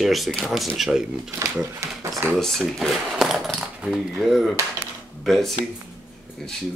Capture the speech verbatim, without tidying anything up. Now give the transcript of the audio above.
Seriously concentrating. So let's see here. Here you go, Betsy. And she